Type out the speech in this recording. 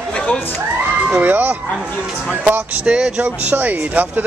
Here we are, backstage outside after